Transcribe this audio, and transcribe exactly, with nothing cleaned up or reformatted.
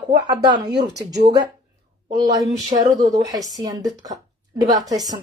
Kuwa caddaana Yurubta jooga, wallaahi mishaaradooda waxay siiyaan dadka dhibaataysan.